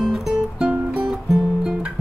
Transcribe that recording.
(no speech)